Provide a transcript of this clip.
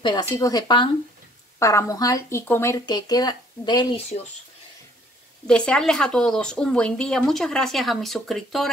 Pedacitos de pan para mojar y comer, que queda delicioso. Desearles a todos un buen día. Muchas gracias a mis suscriptores.